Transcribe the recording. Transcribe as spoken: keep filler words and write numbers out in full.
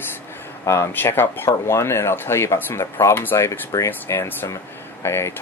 Um, check out part one, and I'll tell you about some of the problems I've experienced and some I